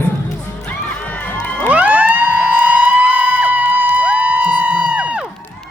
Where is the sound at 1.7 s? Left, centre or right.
Right.